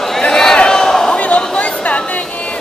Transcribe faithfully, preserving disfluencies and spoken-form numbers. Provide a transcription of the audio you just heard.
몸이 너무 떠 있으면 안 돼, 형님.